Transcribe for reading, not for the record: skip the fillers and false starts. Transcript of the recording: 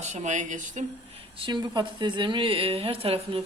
Aşamaya geçtim. Şimdi bu patateslerimi her tarafını